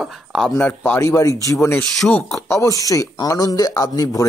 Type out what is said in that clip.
আপনার পারিবারিক জীবনে সুখ অবশ্যই আনন্দে আপনি ভরে।